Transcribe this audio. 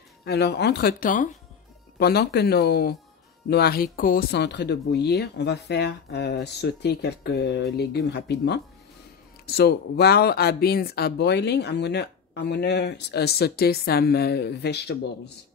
Alors, entre-temps, pendant que nos haricots sont en train de bouillir, on va faire sauter quelques légumes rapidement. So, while our beans are boiling, I'm gonna saute some vegetables.